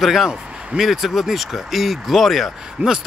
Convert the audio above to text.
Драганов, Милица Гладничка и Глория.